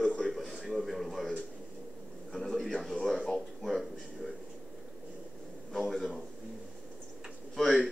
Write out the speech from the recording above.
会亏本，因为没有人会来，可能说一两个会来补习而已，懂我意思吗？所以。